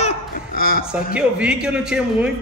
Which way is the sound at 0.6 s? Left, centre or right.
Left.